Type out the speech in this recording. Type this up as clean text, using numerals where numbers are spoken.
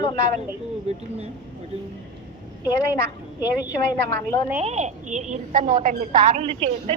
ఉన్నామండి. ఏదైనా ఏ విషయమైనా మనలోనే ఇంత 108 సార్లు చేస్తే.